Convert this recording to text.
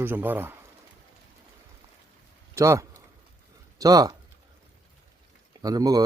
좀 봐라. 자, 자, 나 좀 먹어.